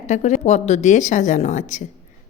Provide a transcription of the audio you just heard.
একটা করে পদ্ম দিয়ে সাজানো আছে।